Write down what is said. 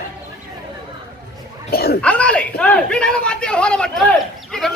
அதனாலே வீணான வார்த்தையால் ஓர மாட்டோம்.